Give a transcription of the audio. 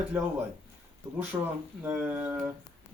Ляовай. Тому що.